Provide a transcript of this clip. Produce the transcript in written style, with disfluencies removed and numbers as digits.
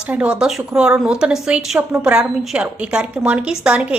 Stand వద్ద శుక్రవారం నూతన స్వీట్ షాప్ ను ప్రారంభించారు. ఈ కార్యక్రమానికి స్థానిక